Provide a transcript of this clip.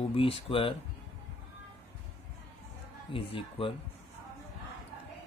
OB square is equal.